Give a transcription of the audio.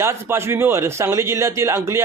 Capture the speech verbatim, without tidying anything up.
याच पार्श्वभूमीवर सांगली जिल्ह्यातील अंकली.